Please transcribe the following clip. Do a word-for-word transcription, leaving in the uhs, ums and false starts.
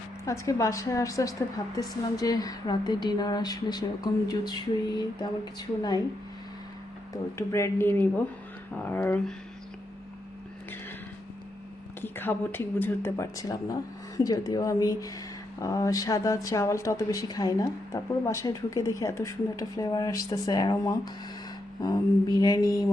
আজকে বাসায় আসতে আসতে ভাবতেছিলাম যে রাতে ডিনার আসলে সেরকম জুতসই তেমন কিছু নাই, তো একটু ব্রেড নিয়ে নিব। আর কি খাবো ঠিক বুঝে উঠতে পারছিলাম না, যদিও আমি সাদা চাওয়ালটা অত বেশি খাই না। তারপর বাসায় ঢুকে দেখি এত সুন্দর একটা ফ্লেভার আসতেছে, অ্যারোমা, বিরিয়ানি।